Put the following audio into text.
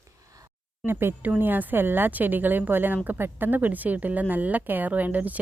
പിന്നെ പെറ്റൂണിയാസ് എല്ലാ ചെടികളെയും പോലെ നമുക്ക് പെട്ടെന്ന് പിടിച്ച് കിട്ടില്ല, നല്ല കെയർ വേണ്ട ഒരു